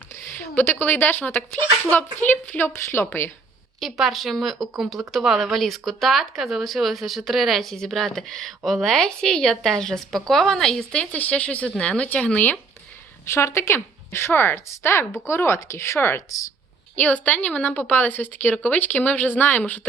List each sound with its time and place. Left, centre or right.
0.2 s a woman's voice: left
3.8 s a woman's voice: centre; by 12.5 s left
13.2 s a woman's voice: left
16.9 s a woman's voice: left